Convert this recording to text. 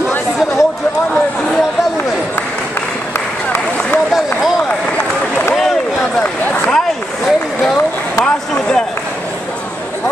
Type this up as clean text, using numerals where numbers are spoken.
She's gonna hold your arm there. Do knee on belly with it. Knee on belly, hard. Hard knee on belly. Tight. There you go. Posture with that.